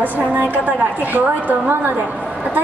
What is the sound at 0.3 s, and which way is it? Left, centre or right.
A woman's voice, right.